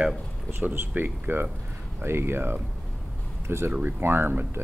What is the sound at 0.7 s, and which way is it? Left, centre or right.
Speech, right.